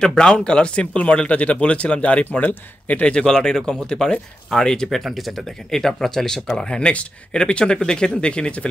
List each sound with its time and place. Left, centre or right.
0.0 s speech: centre
3.1 s speech: centre
4.9 s speech: centre; by 8.6 s left